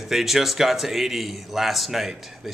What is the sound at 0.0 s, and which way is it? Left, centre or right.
A man's voice, centre.